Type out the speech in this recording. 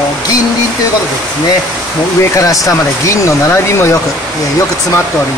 銀鱗ということでですね、もう上から下まで銀の並びもよく詰まっており